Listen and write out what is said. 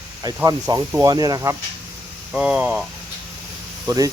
ไอท่อน 2 ตัวเนี่ยนะครับ ก็ ตัวนี้